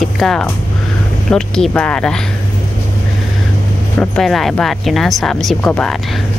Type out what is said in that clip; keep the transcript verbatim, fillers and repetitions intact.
สิบเก้า ลดกี่บาทอะ ลดไปหลายบาทอยู่นะ สามสิบ กว่าบาท